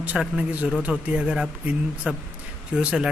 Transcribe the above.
अच्छा रखने की ज़रूरत होती है अगर आप इन सब चीज़ों से।